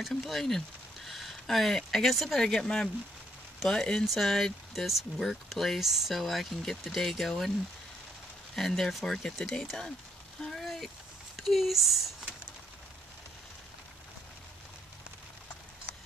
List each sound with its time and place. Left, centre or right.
0.1 s speech: centre
4.0 s speech: centre
8.5 s speech: centre
10.4 s a sound: centre
11.3 s speech: centre